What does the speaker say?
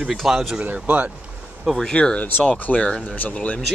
Big clouds over there, but over here it's all clear and there's a little MG.